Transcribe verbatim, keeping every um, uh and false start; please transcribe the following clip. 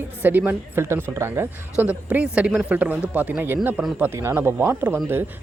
Sediment ஃபில்டர்னு சொல்கிறாங்க. So அந்த pre sediment filter வந்து பார்த்திங்கன்னா என்ன பண்ணணும்னு பார்த்தீங்கன்னா, நம்ம வாட்டர் வந்து